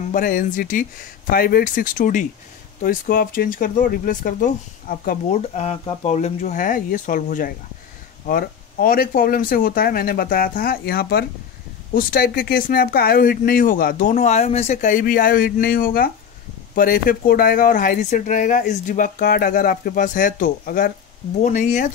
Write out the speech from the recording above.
Number है NGT5862D। तो इसको आप चेंज कर दो, रिप्लेस कर दो, आपका बोर्ड का प्रॉब्लम जो है ये सॉल्व हो जाएगा। और एक प्रॉब्लम से होता है, मैंने बताया था यहाँ पर, उस टाइप के केस में आपका आयो हिट नहीं होगा, दोनों आयो में से कहीं भी आयो हिट नहीं होगा, पर FF code आएगा और हाई रीसेट रहेगा। इस डिबग कार्ड अगर आपके पास है तो, अगर वो नहीं है।